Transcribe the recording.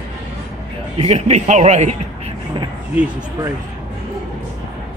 You're gonna be all right. Jesus Christ.